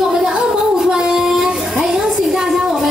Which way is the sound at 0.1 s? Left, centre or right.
Centre.